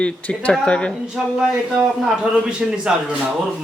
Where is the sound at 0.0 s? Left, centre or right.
Centre.